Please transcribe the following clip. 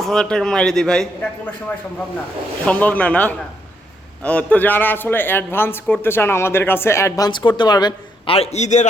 5,000 টাকা মাইরে দিই ভাই। এটা কোনো সময় সম্ভব না। সম্ভব না, না? ও, তো যারা আসলে অ্যাডভান্স করতে চান আমাদের কাছে অ্যাডভান্স করতে পারবেন। আর ঈদের